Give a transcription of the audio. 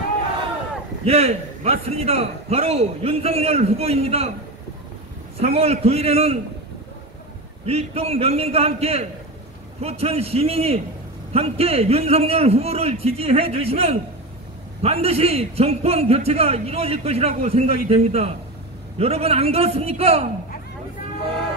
예, 맞습니다. 바로 윤석열 후보입니다. 3월 9일에는 일동 면민과 함께 효천 시민이 함께 윤석열 후보를 지지해 주시면 반드시 정권 교체가 이루어질 것이라고 생각이 됩니다. 여러분 안 그렇습니까?